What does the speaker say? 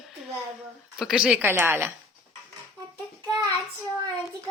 Треба. Покажи, яка ляля. А така чорна.